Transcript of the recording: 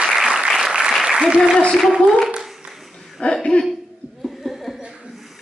Eh bien, merci beaucoup.